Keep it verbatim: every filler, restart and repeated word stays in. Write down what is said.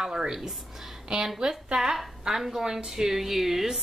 Calories. And with that, I'm going to use